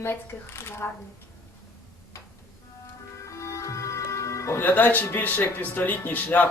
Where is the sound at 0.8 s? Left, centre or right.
Left.